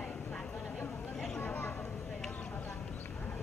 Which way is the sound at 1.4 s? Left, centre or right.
Left.